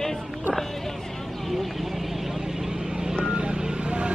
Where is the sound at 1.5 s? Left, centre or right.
Centre.